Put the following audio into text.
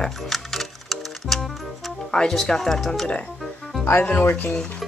I just got that done today. I've been working.